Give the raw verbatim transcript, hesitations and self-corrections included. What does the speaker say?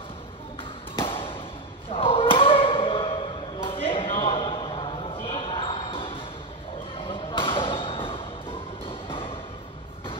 Một chín.